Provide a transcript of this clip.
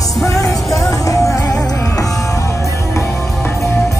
Spanish.